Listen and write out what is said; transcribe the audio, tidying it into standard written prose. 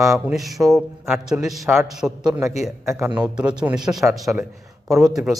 1948, 60, 70 নাকি 51? উত্তর হচ্ছে 1960 সালে। পরবর্তী প্রশ্ন।